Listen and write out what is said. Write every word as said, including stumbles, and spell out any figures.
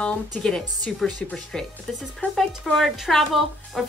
To get it super, super straight. But this is perfect for travel or if